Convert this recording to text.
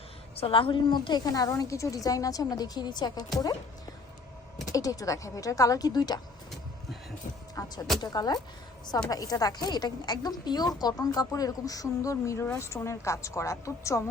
So লাহোরির মধ্যে এখানে আরো অনেক কিছু ডিজাইন আছে, আমরা দেখিয়ে দিচ্ছি এক এক করে। এটা একটু দেখাবে, এটার কালার কি দুইটা? আচ্ছা, দুইটা কালার। সো আমরা এটা দেখাই, এটা একদম পিওর কটন কাপড়, এরকম সুন্দর মিরর আর স্টোনের কাজ করা, এত।